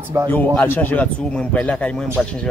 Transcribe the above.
Yo, al chanje rad sou ou, mwen m pral lakay mwen, m pral chanje.